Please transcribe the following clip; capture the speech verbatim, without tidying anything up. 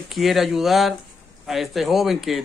Quiere ayudar a este joven que